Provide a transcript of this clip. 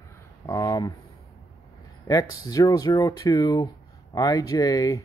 X002 IJ.